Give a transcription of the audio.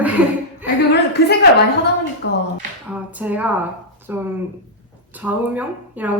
아니, 그래서 그 생각을 많이 하다 보니까. 아, 제가 좀 좌우명이라고.